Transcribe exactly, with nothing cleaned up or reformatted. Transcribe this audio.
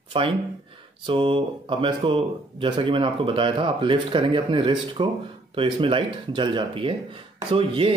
Fine. सो अब मैं इसको, जैसा कि मैंने आपको बताया था, आप लिफ्ट करेंगे अपने रिस्ट को तो इसमें लाइट जल जाती है। सो, ये।